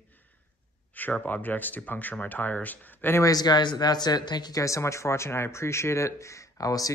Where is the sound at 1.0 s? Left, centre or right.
Left.